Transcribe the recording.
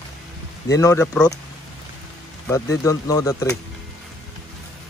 They know the fruit, but they don't know the tree.